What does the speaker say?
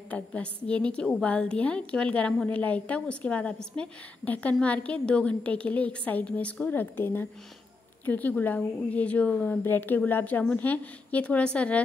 तक, बस ये नहीं कि उबाल दिया है, केवल गर्म होने लायक तक। उसके बाद आप इसमें ढक्कन मार के 2 घंटे के लिए एक साइड में इसको रख देना, क्योंकि ये जो ब्रेड के गुलाब जामुन है ये थोड़ा सा।